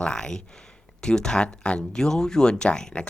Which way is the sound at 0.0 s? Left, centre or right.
Centre.